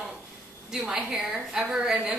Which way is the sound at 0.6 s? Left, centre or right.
Centre.